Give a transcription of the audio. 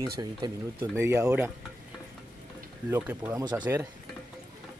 15, 20 minutos, media hora, lo que podamos hacer.